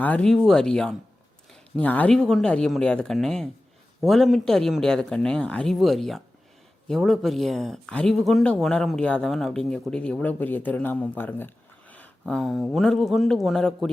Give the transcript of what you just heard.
அறிவு அறியான். நீ அறிவு கொண்டு அறிய முடியாத கண்ணு, ஓலமிட்டு அறிய முடியாத கண்ணு, அறிவு அறியான். எவ்வளோ பெரிய அறிவு கொண்டு உணர முடியாதவன் அப்படிங்கக்கூடியது எவ்வளோ பெரிய திருநாமம் பாருங்கள். உணர்வு கொண்டு உணரக்கூடிய.